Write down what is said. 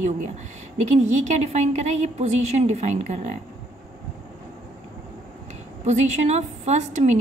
हो गया। लेकिन ये क्या डिफाइन कर रहा है, ये पोजीशन डिफाइन कर रहा है, position of first.